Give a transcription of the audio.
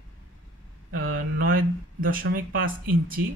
9.5 ইঞ্চি।